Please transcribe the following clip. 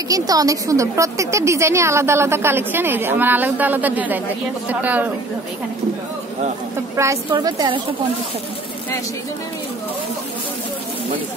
কিন্তু অনেক সুন্দর, প্রত্যেকটা ডিজাইনই আলাদা আলাদা কালেকশন। এই যে আমার আলাদা আলাদা ডিজাইন দেখুন প্রত্যেকটা। তো প্রাইস পড়বে 1350 টাকা। হ্যাঁ, সেই জন্য।